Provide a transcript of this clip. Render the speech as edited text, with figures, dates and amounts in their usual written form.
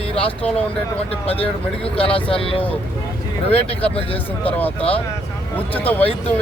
ఈ రాష్ట్రంలో ఉండేటువంటి 17 మెడికల్ కళాశాలలు ప్రైవేటీకరణ చేసిన తర్వాత ఉచిత వైద్యం.